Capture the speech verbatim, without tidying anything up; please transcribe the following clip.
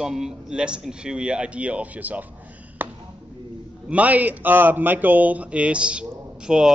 Some less inferior idea of yourself. My, uh, my goal is for